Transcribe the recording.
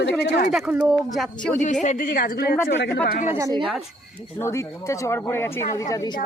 চলেছে, ওই দেখো লোক যাচ্ছে ওদিকে। ওই সাইডে যে গাছগুলো যাচ্ছে ওটা তোমরা দেখতে কিন্তু পাচ্ছ কিনা জানি না। গাছ। নদীতে চর পড়ে গেছে, এই নদীটা দিয়ে।